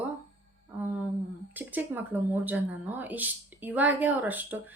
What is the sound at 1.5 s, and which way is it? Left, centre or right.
Speech, centre.